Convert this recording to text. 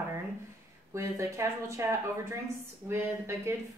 With a casual chat over drinks with a good